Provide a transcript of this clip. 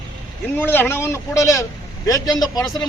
ಇನ್ನುಳಿದ ಹಣವನ್ನು ಕೂಡಲೇ ಬೇಕೆಂದು ಪರಶುರಾಮ.